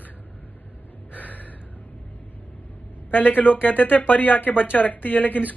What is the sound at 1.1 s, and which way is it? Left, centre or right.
Gasp, left.